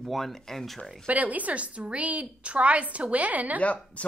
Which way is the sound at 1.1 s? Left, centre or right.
Right.